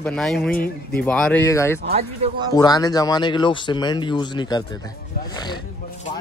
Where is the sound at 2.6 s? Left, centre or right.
Centre.